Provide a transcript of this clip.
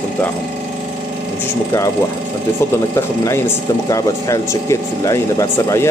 نتاعهم، ما يمشيش مكعب واحد. فانت يفضل انك تاخذ من العينة 6 مكعبات في حال شكيت في العينة بعد 7 أيام.